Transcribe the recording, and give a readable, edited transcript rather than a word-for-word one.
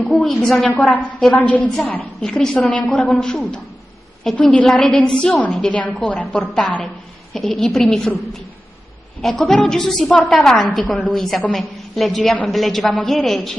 Cui bisogna ancora evangelizzare, il Cristo non è ancora conosciuto e quindi la redenzione deve ancora portare i primi frutti. Ecco, però Gesù si porta avanti con Luisa, come leggevamo ieri, ci